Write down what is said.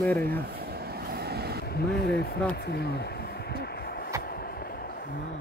Mere, ia. Mere, fraților.